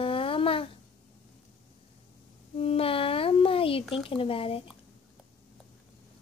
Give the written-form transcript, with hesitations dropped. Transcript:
Mama. Mama, you thinking about it?